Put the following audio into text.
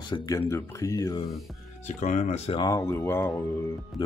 Cette gamme de prix, c'est quand même assez rare de voir de